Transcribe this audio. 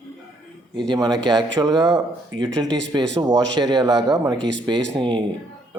ఇది మనకి యాక్చువల్గా utility space, wash area లాగా మనకి ఈ స్పేస్ని.